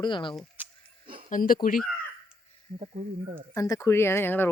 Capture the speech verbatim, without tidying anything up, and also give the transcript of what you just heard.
കാണാമോ? അന്ത കുഴി, അന്ത കുഴിയാണ് ഞങ്ങളുടെ.